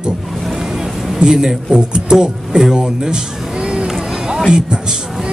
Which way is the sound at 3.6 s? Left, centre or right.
Right.